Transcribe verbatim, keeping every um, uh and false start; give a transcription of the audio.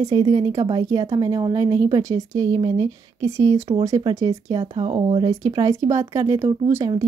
सईद गनी का बाई किया था, मैंने ऑनलाइन नहीं परचेज़ किया, ये मैंने किसी स्टोर से परचेज़ किया था। और इसकी प्राइस की बात कर ले तो टू सेवेंटी।